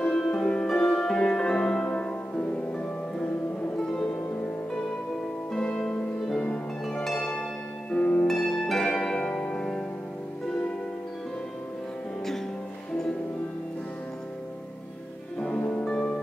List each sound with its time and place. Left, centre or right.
0.0 s music: centre
5.5 s music: centre
6.9 s harp: centre
7.2 s music: left
7.9 s harp: left
8.4 s harp: centre
15.8 s music: centre